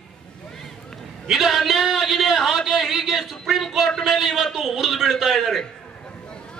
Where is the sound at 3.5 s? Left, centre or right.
Centre.